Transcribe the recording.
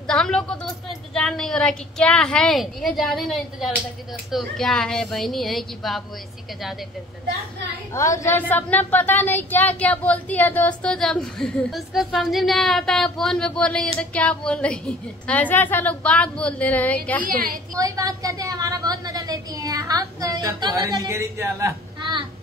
तो हम लोग को दोस्तों इंतजार नहीं हो रहा कि क्या है, ये ज्यादा ना इंतजार होता कि दोस्तों क्या है, बहनी है कि बाबू, इसी का ज्यादा टेंशन। और जब सपना पता नहीं क्या क्या बोलती है दोस्तों, जब उसको समझ में नहीं आता है फोन में बोल रही है तो क्या बोल रही है, ऐसा ऐसा लोग बात बोल दे रहे हैं क्या। कोई बात कहते हैं हमारा बहुत मजा लेती हैं, हम इनका मजा। हाँ।